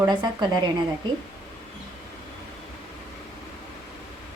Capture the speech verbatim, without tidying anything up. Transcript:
थोडासा कलर येण्यासाठी.